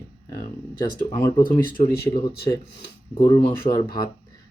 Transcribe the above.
Just আমার প্রথম story ছিল হচ্ছে গরুর মাংস আর ভাত।